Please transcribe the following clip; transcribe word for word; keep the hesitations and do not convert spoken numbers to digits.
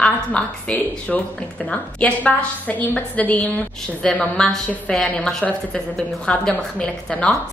מקסי, שוב, אני קטנה. יש בה שסעים בצדדים, שזה ממש יפה, אני ממש אוהבת את זה, זה במיוחד גם מחמיא לקטנות.